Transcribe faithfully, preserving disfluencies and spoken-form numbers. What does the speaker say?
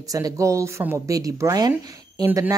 And a goal from Obedi Brian in the